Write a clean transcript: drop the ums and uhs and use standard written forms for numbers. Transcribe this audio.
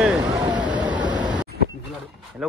Hello.